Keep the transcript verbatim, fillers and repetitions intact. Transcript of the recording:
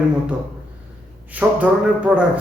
মতো সব ধরনের প্রোডাক্ট।